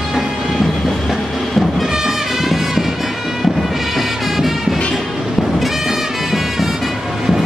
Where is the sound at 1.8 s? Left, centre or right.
Centre.